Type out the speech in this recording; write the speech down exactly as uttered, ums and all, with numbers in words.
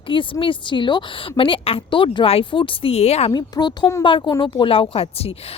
কিশমিশ ছিল, মানে এত ড্রাই ফ্রুটস দিয়ে আমি প্রথমবার কোনো পোলাও খাচ্ছি।